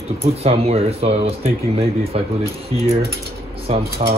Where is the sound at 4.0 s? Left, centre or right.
Right.